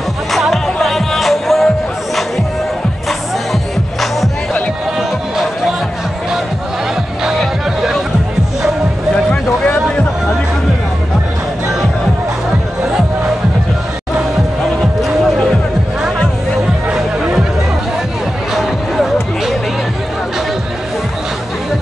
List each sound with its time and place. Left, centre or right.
0.3 s music: centre
7.3 s music: centre
14.8 s music: centre
18.5 s music: centre